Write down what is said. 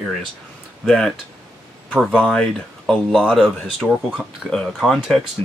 Areas that provide a lot of historical context.